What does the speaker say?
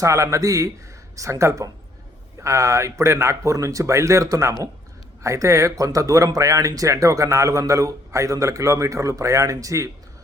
సంకల్పం. ఇప్పుడే నాగ్పూర్ నుంచి బయలుదేరుతున్నాము. అయితే కొంత దూరం ప్రయాణించి, అంటే ఒక 400-500 కిలోమీటర్లు ప్రయాణించి